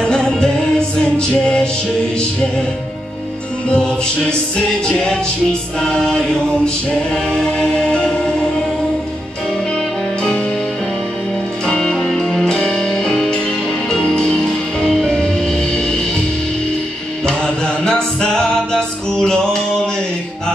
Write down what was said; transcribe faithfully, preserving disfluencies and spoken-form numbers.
Andersen cieszy się, bo wszyscy dziećmi stają się. Pada na stada skulonych.